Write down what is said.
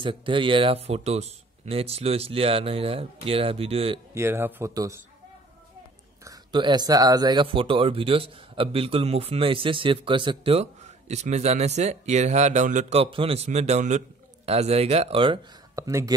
सकते हो। ये रहा photos, net slow इसलिए आ नहीं रहा है। ये रहा वीडियो, ये रहा फोटोज। तो ऐसा आ जाएगा फोटो और वीडियोस। अब बिल्कुल मुफ्त में इसे सेव कर सकते हो। इसमें जाने से ये रहा डाउनलोड का ऑप्शन, इसमें डाउनलोड आ जाएगा और अपने।